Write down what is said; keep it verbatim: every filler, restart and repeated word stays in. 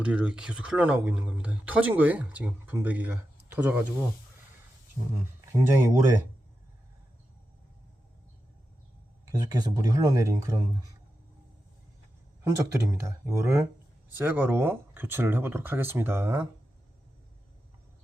물이 이렇게 계속 흘러나오고 있는 겁니다. 터진 거예요. 지금 분배기가 터져가지고 지금 굉장히 오래 계속해서 물이 흘러내린 그런 흔적들입니다. 이거를 새 거로 교체를 해보도록 하겠습니다.